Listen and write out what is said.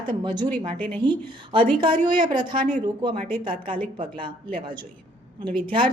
મજૂરી માટે નહીં. અધિકારીઓએ આ પ્રથાને રોકવા માટે તાત્કાલિક પગલાં લેવા જોઈએ અને વિદ્યાર્થી.